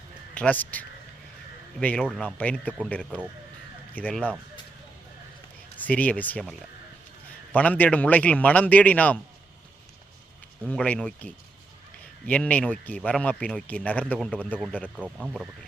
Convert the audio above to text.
Trust இவைகளோடு நாம் பயணித்துக் கொண்டிருக்கிறோம். இதெல்லாம் சிறிய விஷயமல்ல. பணம் தேடும் உலகில் மனம் தேடி நாம் உங்களை நோக்கி, என்னை நோக்கி, வரமாப்பி நோக்கி நகர்ந்து கொண்டு வந்து கொண்டிருக்கிறோம். ஆம் உறவுகளே.